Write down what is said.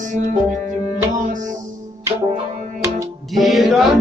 Bitmez. Didem.